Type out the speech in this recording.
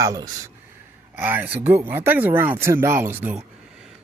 All right, it's a good one. I think it's around $10 though.